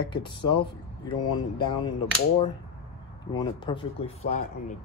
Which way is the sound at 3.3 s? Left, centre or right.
Centre.